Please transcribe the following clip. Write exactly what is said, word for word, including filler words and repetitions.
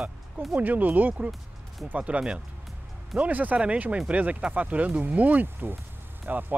Confundindo lucro com faturamento. Não necessariamente uma empresa que está faturando muito, ela pode